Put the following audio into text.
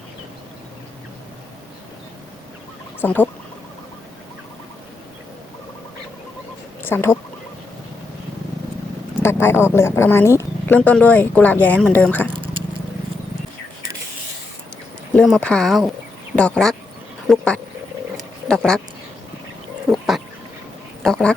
2 ทบ 3 ทบ ตัดปลายออกเหลือประมาณนี้ เริ่มต้นด้วยกุหลาบแย้มเหมือนเดิมค่ะ เริ่มมะพร้าว ดอกรัก ลูกปัด ดอกรัก ลูกปัด ดอกรัก